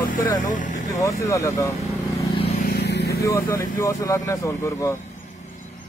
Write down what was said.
करया न्हू, इतली वर्सां जाली आतां, इतली वर्सां जाली, इतली वर्सां लागना सॉल्व करपाक.